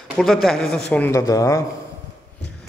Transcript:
Burada dəhlizin sonunda da.